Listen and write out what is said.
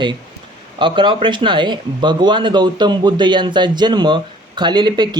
11वा प्रश्न आहे, भगवान गौतम बुद्ध यांचा जन्म खालीलपैकी.